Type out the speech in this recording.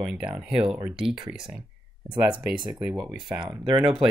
Going downhill or decreasing. And so that's basically what we found. There are no places.